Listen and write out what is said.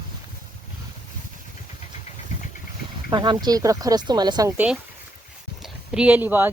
पण आमच्या इकडं खरंच तुम्हाला सांगते, रिअली बा.